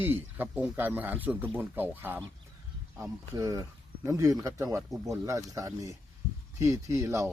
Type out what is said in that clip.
ที่ครับองค์การบริหารส่วนตำบลเก่าขาม อำเภอน้ำยืนครับจังหวัดอุบลราชธานี ที่ที่เรา